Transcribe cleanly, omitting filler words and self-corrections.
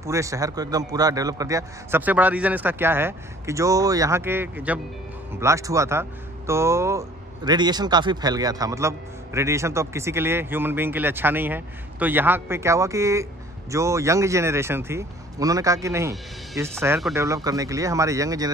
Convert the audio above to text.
पूरे शहर को एकदम पूरा डेवलप कर दिया। सबसे बड़ा रीज़न इसका क्या है कि जो यहाँ के जब ब्लास्ट हुआ था तो रेडिएशन काफ़ी फैल गया था। मतलब रेडिएशन तो अब किसी के लिए, ह्यूमन बीइंग के लिए अच्छा नहीं है। तो यहाँ पे क्या हुआ कि जो यंग जनरेशन थी उन्होंने कहा कि नहीं, इस शहर को डेवलप करने के लिए हमारे यंग।